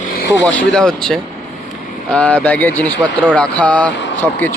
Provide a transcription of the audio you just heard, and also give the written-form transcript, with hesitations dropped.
খুব অসুবিধা হচ্ছে ব্যাগের জিনিসপত্র রাখা সব কিছু।